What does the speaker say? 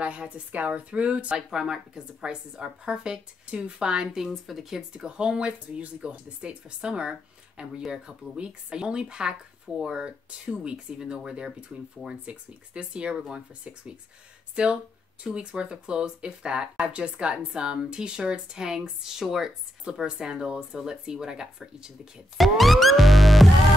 I had to scour through, like Primark, because the prices are perfect, to find things for the kids to go home with. We usually go to the States for summer and we're there a couple of weeks. I only pack for 2 weeks, even though we're there between 4 and 6 weeks. This year we're going for 6 weeks. Still, 2 weeks worth of clothes, if that. I've just gotten some t-shirts, tanks, shorts, slippers, sandals. So let's see what I got for each of the kids.